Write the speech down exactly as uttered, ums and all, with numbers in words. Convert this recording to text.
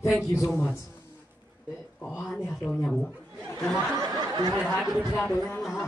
Thank you so much. Eh, o haha nĩ hatonyagwo. Na harĩa hangĩ tũtiratonya na haha.